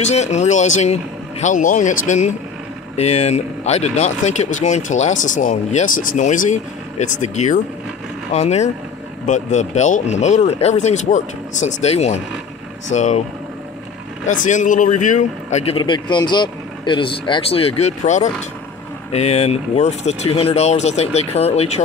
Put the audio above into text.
Using it and realizing how long it's been, and I did not think it was going to last this long. Yes, it's noisy, it's the gear on there, but the belt and the motor, everything's worked since day one. So that's the end of the little review. I give it a big thumbs up. It is actually a good product and worth the $200 I think they currently charge.